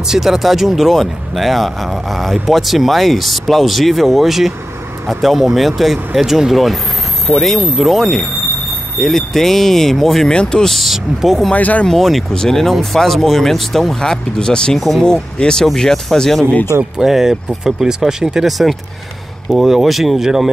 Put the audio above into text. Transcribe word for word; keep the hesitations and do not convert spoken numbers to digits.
Se tratar de um drone, né? A, a, a hipótese mais plausível hoje, até o momento, é, é de um drone. Porém, um drone, ele tem movimentos um pouco mais harmônicos, ele não faz movimentos tão rápidos assim como Sim. esse objeto fazia no vídeo. Sim, Então, é, foi por isso que eu achei interessante. Hoje, geralmente,